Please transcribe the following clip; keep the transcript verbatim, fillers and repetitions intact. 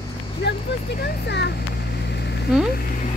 Je vais me poster comme ça. Hmm?